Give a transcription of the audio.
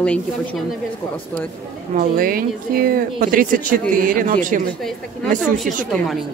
Маленькие почем? Сколько стоит? Маленькі по 34, ну вообще масюсечки. Маленькие.